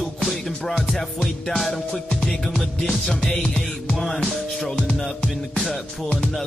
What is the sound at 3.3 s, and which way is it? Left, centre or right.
Music, left.